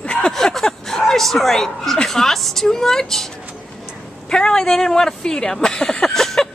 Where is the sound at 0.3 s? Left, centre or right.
Centre.